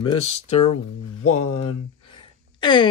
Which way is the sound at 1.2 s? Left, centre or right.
Left.